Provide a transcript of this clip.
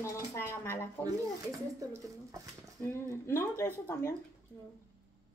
No nos haga mala comida. ¿Es esto lo que no? No, de eso también. No.